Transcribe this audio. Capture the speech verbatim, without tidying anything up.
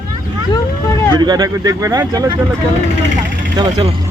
দুর্গা ঠাকুর দেখবে না? চলো চলো চলো চলো চলো।